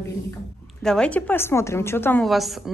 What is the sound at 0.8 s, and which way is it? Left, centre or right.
A woman's voice, centre.